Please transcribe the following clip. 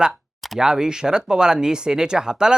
यावेळी शरद पवारांनी सेनेच्या हाताला.